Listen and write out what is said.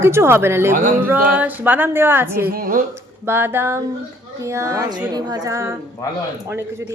কিছু হবে না, লেবুর রস, বাদাম দেওয়া আছে, বাদাম, পেঁয়াজ, ছুরি ভাজা, অনেক কিছু।